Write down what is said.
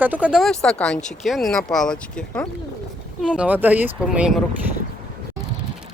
А только давай в стаканчики, а не на палочки. А? Ну, вода есть, помоем руки.